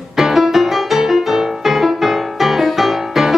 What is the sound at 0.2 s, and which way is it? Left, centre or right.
Music, centre.